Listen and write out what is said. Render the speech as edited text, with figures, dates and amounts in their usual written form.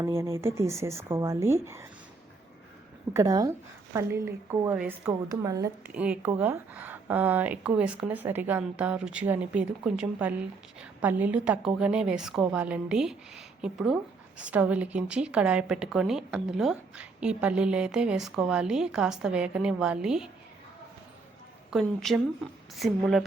Onion అయితే తీసేసుకోవాలి. ఇక్కడ పల్లీలు ఎక్కువ వేసుకోవద్దు, మళ్ళీ ఎక్కువ వేసుకుంటే సరిగా అంత రుచిగా అనిపించదు. కొంచెం పల్లీలు తక్కువగానే వేసుకోవాలండి. ఇప్పుడు స్టవ్ వెలిగించి కడాయి పెట్టుకొని అందులో ఈ పల్లీలు అయితే వేసుకోవాలి. కాస్త వేగనివ్వాలి. కొంచెం సిమ్ములో.